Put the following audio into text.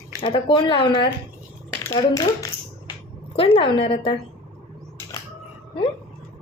आता कोण लावणार? काढून देऊ? कोण लावणार आता? हं?